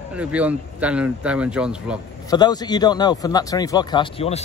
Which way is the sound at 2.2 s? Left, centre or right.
Centre.